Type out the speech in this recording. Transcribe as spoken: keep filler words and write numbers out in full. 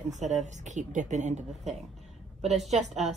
Instead of keep dipping into the thing. But it's just us.